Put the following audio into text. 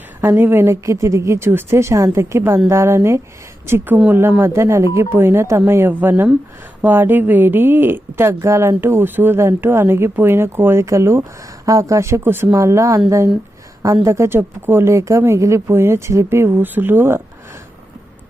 అని వెనక్కి తిరిగి చూస్తే శాంతకి బంధాలనే చిక్కుముళ్ళ మధ్య నలిగిపోయిన తమ యవ్వనం, వాడి వేడి తగ్గాలంటూ ఉసూరంటూ అణిగిపోయిన కోరికలు, ఆకాశ కుసుమాల్లా అందక చెప్పుకోలేక మిగిలిపోయిన చిలిపి ఊసులు.